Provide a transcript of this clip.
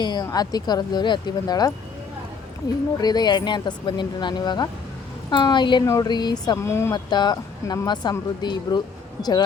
ಅತ್ತಿ ಕರೆಸ್ದವ್ರಿ, ಅತ್ತಿ ಬಂದಾಳ. ಈಗ ನೋಡ್ರಿ, ಇದು ಎರಡನೇ ಅಂತಸ್ಗೆ ಬಂದೀನಿ ರೀ ನಾನು ಇವಾಗ. ಇಲ್ಲೇ ನೋಡ್ರಿ, ಸಮ್ಮು ಮತ್ತು ನಮ್ಮ ಸಮೃದ್ಧಿ ಇಬ್ಬರು ಜಗಳ.